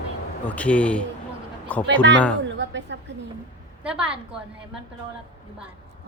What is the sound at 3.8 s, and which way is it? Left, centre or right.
Speech, centre.